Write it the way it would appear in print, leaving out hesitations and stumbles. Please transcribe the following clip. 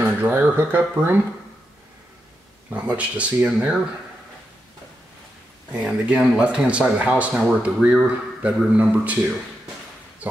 And dryer hookup room. Not much to see in there. And again, left-hand side of the house, now we're at the rear, bedroom number 2. It's